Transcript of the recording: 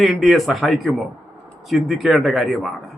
ഇന്ത്യയെ സഹായിക്കുമോ? ചിന്തിക്കേണ്ട കാര്യമാണ്.